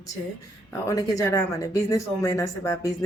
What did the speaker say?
হচ্ছে অনেকে যারা মানে বিজনেস ওমেন আছে বা বিজনেস।